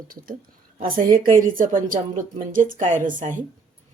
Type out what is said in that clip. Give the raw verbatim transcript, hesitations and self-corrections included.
होतं. असं हे कैरीचं पंचामृत म्हणजेच कायरस आहे.